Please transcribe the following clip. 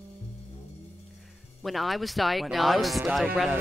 When I was diagnosed with a